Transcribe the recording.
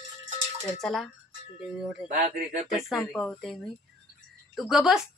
तर चला, व्हिडिओ भाकरी कर. संपवते मी. तू गबस.